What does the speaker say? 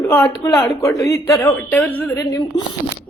ಆಟಗಳು ಆಡ್ಕೊಂಡು ಈ ಥರ ಹೊಟ್ಟೆ ಉರ್ಸಿದ್ರೆ ನಿಮ್ಮ.